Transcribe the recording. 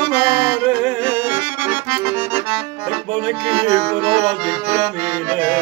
Mare, tek poneki prolazi promine.